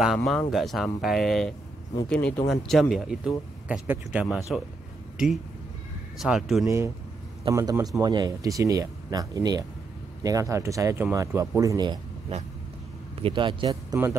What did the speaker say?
Lama, nggak sampai mungkin hitungan jam ya, itu cashback sudah masuk di saldo nih teman-teman semuanya ya di sini ya. Nah ini ya, ini kan saldo saya cuma 20 nih ya. Nah begitu aja teman-teman.